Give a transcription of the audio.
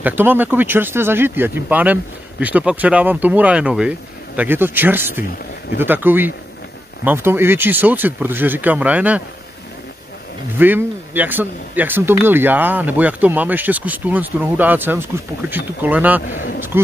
Tak to mám jakoby čerstvě zažitý a tím pádem, když to pak předávám tomu Ryanovi, tak je to čerstvý. Je to takový, mám v tom i větší soucit, protože říkám, Ryane, vím, jak jsem to měl já, nebo jak to mám, ještě zkus tuhle tu nohu dát sem, zkus pokrčit tu kolena, zkus.